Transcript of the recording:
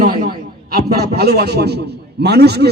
নয়, আপনারা ভালোবাসুন মানুষকে।